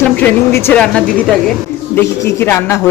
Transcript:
Training দিচ্ছে রান্না দিদিটাকে, দেখি কি কি রান্না।